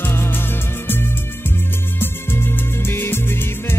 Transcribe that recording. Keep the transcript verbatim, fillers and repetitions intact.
Mi primer